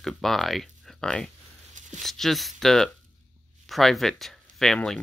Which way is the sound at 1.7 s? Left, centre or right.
Right.